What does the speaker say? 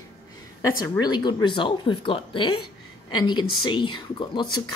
That's a really good result we've got there. And you can see we've got lots of